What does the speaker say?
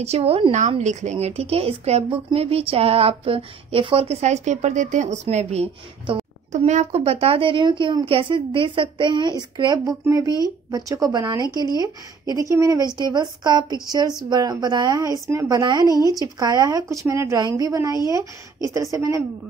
नीचे वो नाम लिख लेंगे, ठीक है। स्क्रैप बुक में भी, चाहे आप A4 के साइज पेपर देते हैं उसमें भी। तो मैं आपको बता दे रही हूँ कि हम कैसे दे सकते हैं स्क्रैप बुक में भी बच्चों को बनाने के लिए। ये देखिए मैंने वेजिटेबल्स का पिक्चर्स बनाया है, इसमें बनाया नहीं है, चिपकाया है, कुछ मैंने ड्राइंग भी बनाई है। इस तरह से मैंने।